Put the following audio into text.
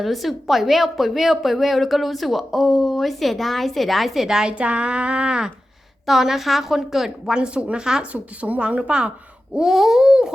รู้สึกปล่อยเวลปล่อยเวลปล่อยเวลแล้วก็รู้สึกว่าโอ้ยเสียดายเสียดายเสียดายจ้า ต่อนะคะ คนเกิดวันศุกร์นะคะ ศุกร์จะสมหวังหรือเปล่าอู้